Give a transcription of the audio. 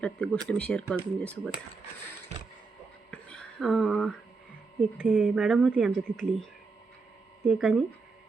प्रत्येक गोष्ट मी शेअर करतो तुमच्यासोबत. एक ते मॅडम होती आमच्या तिथली, ते एकाने.